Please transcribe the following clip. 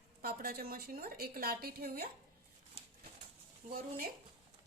पापडाच्या मशीनवर एक लाटी ठेवूया, वरून एक.